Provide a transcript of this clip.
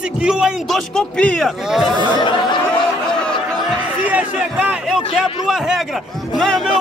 Seguiu a endoscopia. Se é chegar, eu quebro a regra. Não é meu.